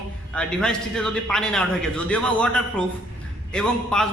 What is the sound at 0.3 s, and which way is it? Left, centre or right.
A man's voice, centre.